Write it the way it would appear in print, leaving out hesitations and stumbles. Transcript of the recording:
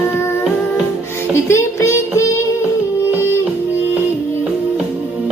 ಇದೇ ಪ್ರೀತಿ.